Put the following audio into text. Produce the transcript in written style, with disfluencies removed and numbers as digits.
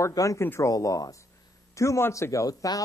Gun control laws. 2 months ago,